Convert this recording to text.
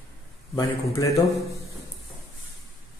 Baño completo.